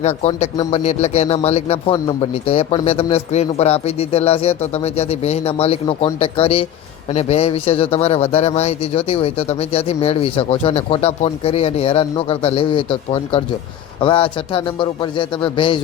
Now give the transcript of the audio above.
Contact નંબરની, એટલે કે એના માલિકના ફોન નંબરની, તો એ પણ મેં તમને સ્ક્રીન ઉપર આપી દીધેલા છે. તો તમે ત્યાંથી ભેંસના માલિકનો કોન્ટેક કરી અને ભેંસ વિશે જો તમારે વધારે માહિતી જોતી હોય તો તમે ત્યાંથી મેળવી શકો છો અને ખોટા ફોન કરી અને હેરાન ન કરતા, લેવી હોય તો ફોન કરજો. હવે આ છઠ્ઠા નંબર ઉપર જે તમે ભેંસ